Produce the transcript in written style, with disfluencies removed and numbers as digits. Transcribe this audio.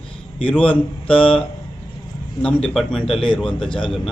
ಇರುವಂಥ ನಮ್ಮ ಡಿಪಾರ್ಟ್ಮೆಂಟಲ್ಲೇ ಇರುವಂಥ ಜಾಗನ.